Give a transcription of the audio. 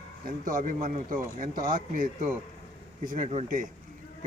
ఎంతో అభిమానంతో, ఎంతో ఆత్మీయతతో ఇచ్చినటువంటి.